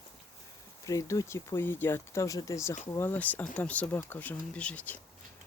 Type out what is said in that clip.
Прийдуть і поїдять. Та вже десь заховалась, а там собака вже вон біжить.